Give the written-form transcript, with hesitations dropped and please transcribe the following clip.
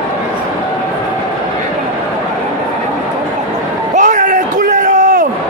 ¡Órale, culero!